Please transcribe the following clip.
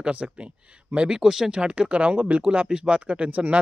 कर सकते हैं। मैं भी क्वेश्चन छांट कर कराऊंगा, बिल्कुल आप इस बात का टेंशन ना।